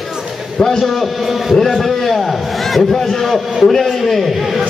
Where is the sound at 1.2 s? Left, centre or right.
Centre.